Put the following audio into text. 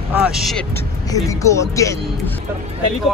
Ah shit, here we go again.